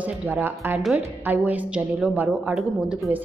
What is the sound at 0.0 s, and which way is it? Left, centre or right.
A woman's voice, centre.